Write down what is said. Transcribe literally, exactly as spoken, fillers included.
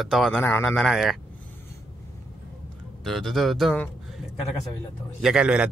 Está abandonado, no anda nadie acá. Tu, tu, tu, tu. Acá es la casa de Velato. Y acá el Velato.